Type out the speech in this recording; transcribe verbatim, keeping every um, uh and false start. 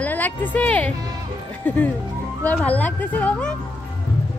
ভালো লাগতেছে? তোমার ভালো লাগতেছে বাবা?